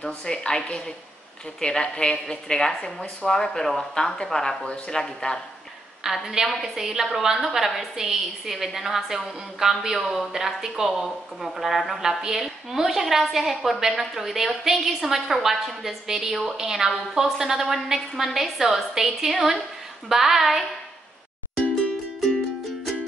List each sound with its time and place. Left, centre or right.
0.0 s speech: centre
6.0 s a woman's voice: centre
6.8 s a woman's voice: centre